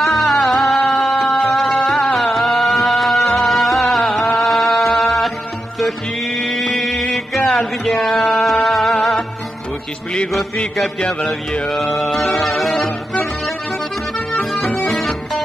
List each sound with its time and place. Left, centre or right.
0.0 s music: centre
6.8 s music: centre
7.4 s music: centre
7.9 s music: centre
11.0 s speech: centre
11.7 s music: centre
14.3 s music: centre